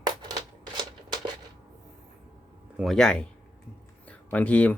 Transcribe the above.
หัวใหญ่ บางที